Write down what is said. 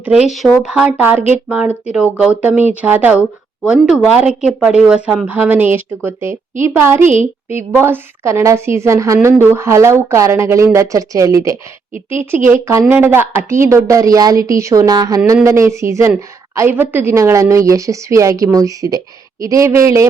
Shobha target ಮಾಡುತ್ತಿರೋ Gautami Jadhav ಒಂದು ವಾರಕ್ಕೆ ಪಡೆಯುವ ಸಂಭಾವನೆ ಎಷ್ಟು ಗೊತ್ತೇ? ಈ ಬಾರಿ big boss Kannada season 11 ಹಲವು ಕಾರಣಗಳಿಂದ ಚರ್ಚೆಯಲ್ಲಿದೆ. ಇತ್ತೀಚೆಗೆ ಕನ್ನಡದ ಅತಿ ದೊಡ್ಡ ರಿಯಾಲಿಟಿ ಶೋನ 11ನೇ ಸೀಸನ್ 50 ದಿನಗಳನ್ನು ಯಶಸ್ವಿಯಾಗಿ ಮುಗಿಸಿದೆ. ಇದೇ ವೇಳೆ.